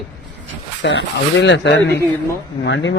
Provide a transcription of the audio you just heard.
Sir, அப்படி இல்லை sir, நீ வண்டி.